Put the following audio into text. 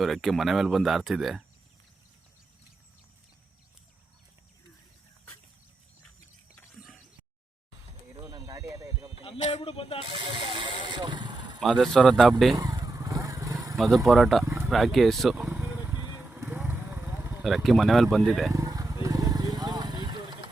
ರೆಕ್ಕೆ ಮನೆ ಮೇಲೆ ಬಂದು ಆರ್ತಿದೆ. ಮಹದೇಶ್ವರ ದಾಬ್ಡಿ ಮಧು ಹೋರಾಟ ರಾಕಿ ಎಸ್ಸು ರೆಕ್ಕಿ ಮನೆ ಮೇಲೆ ಬಂದಿದೆ.